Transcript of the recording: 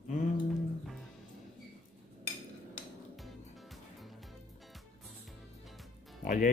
Olha.